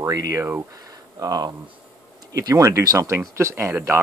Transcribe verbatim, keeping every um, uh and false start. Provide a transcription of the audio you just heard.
Radio. Um, if you want to do something, just add a dot.